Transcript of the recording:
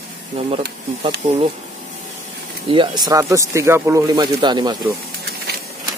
Nomor 40. Iya, 135 juta nih Mas Bro.